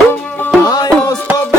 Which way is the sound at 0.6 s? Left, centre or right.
Left.